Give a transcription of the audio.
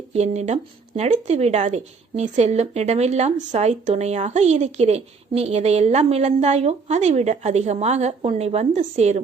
என்னிடம் நடித்து விடாதே. நீ செல்லும் இடமெல்லாம் சாய் துணையாக இருக்கிறேன். நீ எதையெல்லாம் இழந்தாயோ அதைவிட அதிகமாக உன்னை வந்து சேரும்.